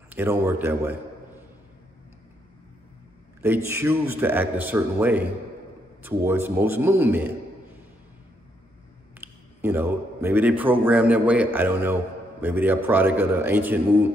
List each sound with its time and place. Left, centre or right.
0.1 s a man's voice: centre
3.4 s a man's voice: centre
9.2 s a man's voice: centre